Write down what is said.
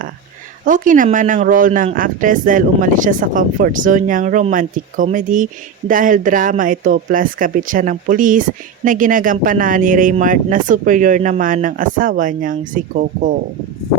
Okay naman ang role ng actress dahil umalis siya sa comfort zone niyang romantic comedy dahil drama ito plus kabit siya ng pulis na ginagampanan ni Raymart na superior naman ng asawa niyang si Coco.